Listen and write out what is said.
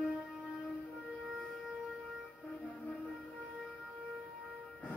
(no speech)